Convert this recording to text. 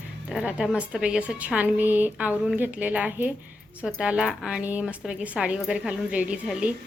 तर आता मस्तपैकी असं छान मी आवरून घेतलेलं आहे स्वतःला आणि मस्तपैकी साडी वगैरे घालून रेडी झाली.